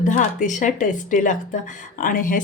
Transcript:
अतिशय टेस्टी लागतं आणि हे.